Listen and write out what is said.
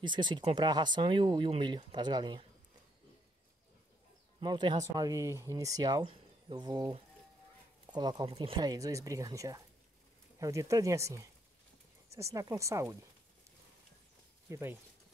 Esqueci de comprar a ração e o milho para as galinhas. Mas eu tenho ração ali inicial. Eu vou colocar um pouquinho pra eles, eles brigando já. É o dia todinho assim. Isso é sinal com saúde. Tipo aí.